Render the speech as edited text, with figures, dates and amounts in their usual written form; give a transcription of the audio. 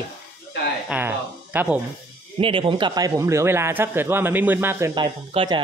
ใช่ ครับผมเนี่ยเดี๋ยวผมกลับไปผมเหลือเวลาถ้าเกิดว่ามันไม่มืดมากเกินไปผมก็จะ